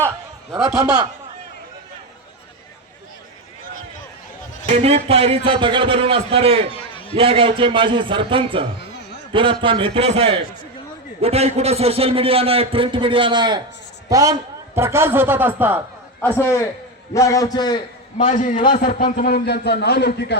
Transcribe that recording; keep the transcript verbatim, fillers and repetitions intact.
जरा थांबा. नेहमी पायरीचा दगड बनून असणारे या गावचे माजी सरपंच पिरप्पा म्हेत्रे साहेब. कुठेही कुठे सोशल मीडिया नाही, प्रिंट मीडिया नाही, पण प्रकाश झोतात असतात असे या गावचे माजी युवा सरपंच म्हणून ज्यांचं नाव लौकिक आहे.